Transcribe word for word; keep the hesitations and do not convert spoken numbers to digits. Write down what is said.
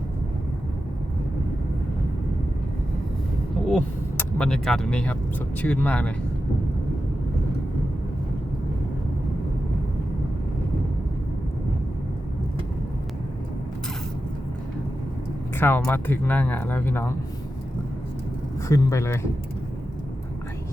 โอ้ บรรยากาศแบบนี้ครับ สดชื่นมากเลย เข้ามาถึงหน้างานแล้วพี่น้อง ขึ้นไปเลย